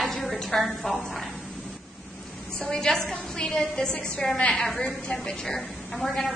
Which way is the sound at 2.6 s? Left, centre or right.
Centre.